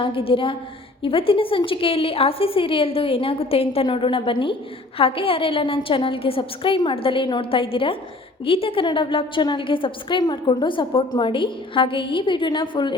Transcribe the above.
ಆಗಿದ್ದೀರಾ? ಇವತ್ತಿನ ಸಂಚಿಕೆಯಲ್ಲಿ ಆಸೆ ಸೀರಿಯಲ್ದು ಏನಾಗುತ್ತೆ ಅಂತ ನೋಡೋಣ ಬನ್ನಿ. ಹಾಗೆ ಯಾರೆಲ್ಲ ನನ್ನ ಚಾನಲ್ಗೆ ಸಬ್ಸ್ಕ್ರೈಬ್ ಮಾಡ್ದಲೇ ನೋಡ್ತಾ ಇದ್ದೀರಾ, ಗೀತಾ ಕನ್ನಡ ಬ್ಲಾಗ್ ಚಾನಲ್ಗೆ ಸಬ್ಸ್ಕ್ರೈಬ್ ಮಾಡಿಕೊಂಡು ಸಪೋರ್ಟ್ ಮಾಡಿ. ಹಾಗೆ ಈ ವಿಡಿಯೋನ ಫುಲ್.